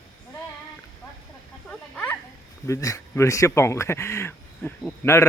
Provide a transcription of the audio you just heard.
ಬಿಳಿಸಪ್ಪ ಅವಂಗ. ನಡ್ರಿ.